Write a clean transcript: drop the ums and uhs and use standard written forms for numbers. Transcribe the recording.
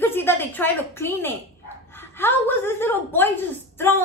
You can see that they try to clean it. How was this little boy just thrown?